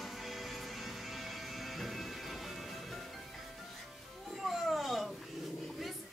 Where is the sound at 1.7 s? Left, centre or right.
Centre.